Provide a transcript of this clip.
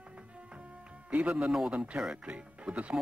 Even the Northern Territory, with the small